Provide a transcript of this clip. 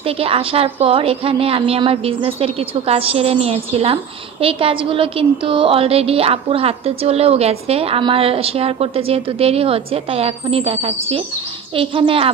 থেকে আসার পর এখানে আমি আমার বিজনেসের কিছু কাজ সেরে নিয়েছিলাম। এই কাজগুলো কিন্তু অলরেডি আপুর হাতে চলেও গেছে, আমার শেয়ার করতে যেহেতু দেরি হচ্ছে তাই এখনই দেখাচ্ছি। এইখানে।